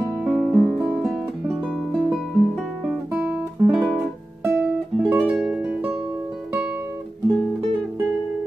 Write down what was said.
(no speech)